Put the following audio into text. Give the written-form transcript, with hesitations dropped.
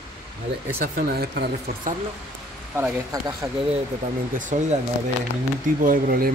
¿Vale? Esa zona es para reforzarlo, para que esta caja quede totalmente sólida, no dé ningún tipo de problema.